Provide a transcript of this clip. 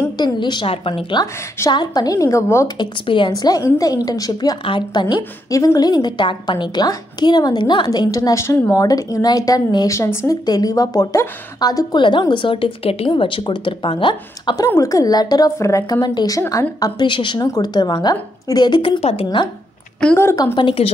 லிங்க்டின்லேயும் share பண்ணிக்கலாம். Share பண்ணி நீங்கள் ஒர்க் எக்ஸ்பீரியன்ஸில் இந்த இன்டர்ன்ஷிப்பையும் ஆட் பண்ணி இவங்களையும் நீங்கள் டேக் பண்ணிக்கலாம். கீழே வந்தீங்கன்னா அந்த இன்டர்நேஷ்னல் மாடல் யுனைடெட் நேஷன்ஸ்னு தெளிவாக போட்டு அதுக்குள்ளே தான் உங்கள் சர்டிஃபிகேட்டையும் வச்சு கொடுத்துருப்பாங்க. அப்புறம் உங்களுக்கு letter of recommendation and அப்ரிஷியேஷனும் கொடுத்துருவாங்க. இது எதுக்குன்னு பார்த்தீங்கன்னா, இங்கே ஒரு கம்பெனிக்கு.